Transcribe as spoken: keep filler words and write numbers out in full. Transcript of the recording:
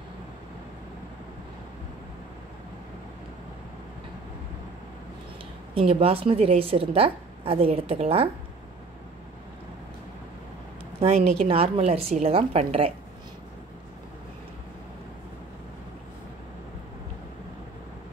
நீங்கள் பாஸ்மதி ரைஸ் இருந்தால் அதை எடுத்துக்கலாம். நான் இன்றைக்கி நார்மல் அரிசியில் தான் பண்ணுறேன்.